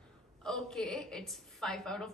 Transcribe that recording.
Okay, it's 5 out of